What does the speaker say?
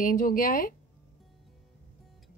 Change हो गया है।